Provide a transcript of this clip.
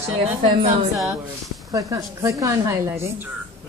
יפה מאוד. Click on highlighting.